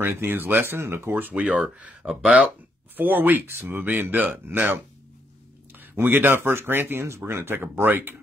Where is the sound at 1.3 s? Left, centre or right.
Right.